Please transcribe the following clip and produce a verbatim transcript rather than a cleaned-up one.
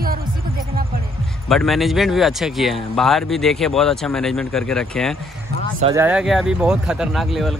और उसी को देखना पड़े। बट मैनेजमेंट भी अच्छा किए हैं, बाहर भी देखे बहुत अच्छा मैनेजमेंट करके रखे हैं, सजाया गया अभी बहुत खतरनाक लेवल।